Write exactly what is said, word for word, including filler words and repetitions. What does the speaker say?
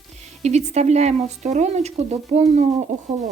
І відставляємо в стороночку до повного охолодження.